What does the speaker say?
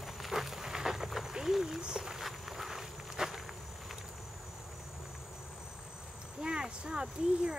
Bees? Yeah, I saw a bee here.